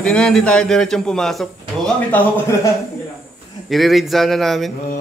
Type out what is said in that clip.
Hindi na, hindi tayo diretsong pumasok. Oo nga, may tao pala. I-raid sana namin.